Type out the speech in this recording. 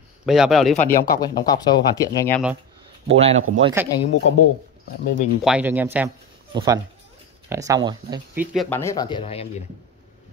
Bây giờ bắt đầu đến phần đi đóng cọc ấy, đóng cọc sau hoàn thiện cho anh em thôi. Bộ này là của mỗi anh khách, anh ấy mua combo. Bên mình quay cho anh em xem một phần. Đấy, xong rồi. Đấy, vít viết bắn hết hoàn thiện rồi anh em nhìn này.